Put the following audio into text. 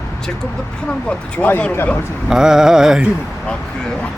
제 거보다 편한 것 같아. 좋아서 그런가? 아, 아 그래요?